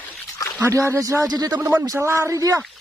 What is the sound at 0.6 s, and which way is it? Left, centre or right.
Speech, right.